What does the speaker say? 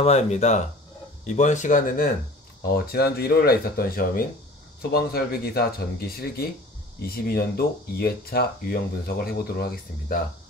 하마입니다. 이번 시간에는 지난주 일요일에 있었던 시험인 소방설비기사 전기 실기 22년도 2회차 유형 분석을 해보도록 하겠습니다.